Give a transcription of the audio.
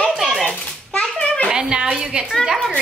Baby. And now you get to decorate.